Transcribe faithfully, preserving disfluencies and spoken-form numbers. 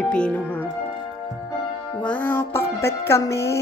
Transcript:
Pilipino, ha? Wow, pakbet kami.